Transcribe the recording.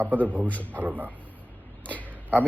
আপনাদের ভবিষ্যৎ ভালো না। আমি।